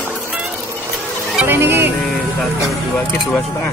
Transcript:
Ini Ini 1, 2, 2,5.